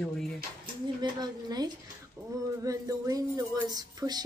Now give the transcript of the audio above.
हो रही है। In the middle of the night, when the wind was pushing.